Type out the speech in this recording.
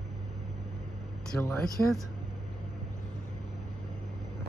Do you like it?